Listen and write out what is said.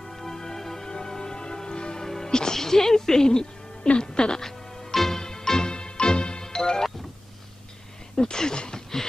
1年生になったら。